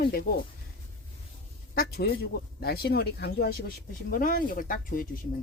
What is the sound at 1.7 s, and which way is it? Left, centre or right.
Speech, left.